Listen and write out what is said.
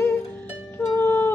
(no speech)